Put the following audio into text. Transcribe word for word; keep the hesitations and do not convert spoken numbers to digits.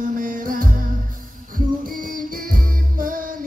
Merah, ku ingin.